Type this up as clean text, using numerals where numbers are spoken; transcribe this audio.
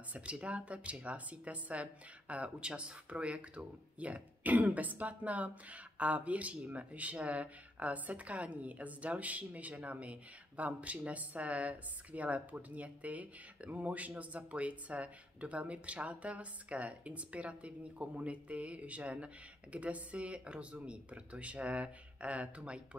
Se přidáte, přihlásíte se, účast v projektu je bezplatná a věřím, že setkání s dalšími ženami vám přinese skvělé podněty, možnost zapojit se do velmi přátelské, inspirativní komunity žen, kde si rozumí, protože to mají